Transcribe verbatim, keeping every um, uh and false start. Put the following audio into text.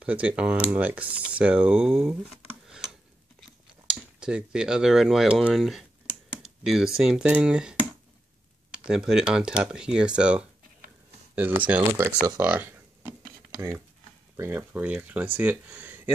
Put it on like so. Take the other red and white one, do the same thing, then put it on top of here. So this is what it's gonna look like so far. Let me bring it up where you actually see it.